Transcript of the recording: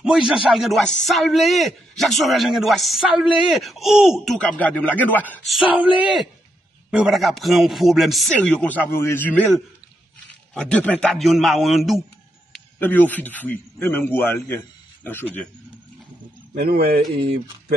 Moïse Jean Charles gen dwa sa l vle ye. Jacques Sauveur Jean gen dwa sa l vle ye. Ou tou k ap gade m la gen dwa sa w vle ye. Men yo pa ta ka pran yon pwoblèm serye konsa pou yo rezime l an de pentad, yonn mawon, yonn dou. Epi yo fin fri. E menm gou a li gen nan chodyè. Men nou wè e.